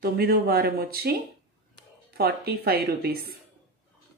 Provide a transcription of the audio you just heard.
తొమ్మిదో వారం వచ్చి 45 రూపీస్.